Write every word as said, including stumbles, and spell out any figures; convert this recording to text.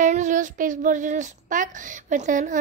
Friends, your Space Version is back with an.